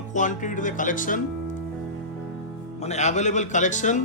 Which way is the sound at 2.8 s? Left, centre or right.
Left.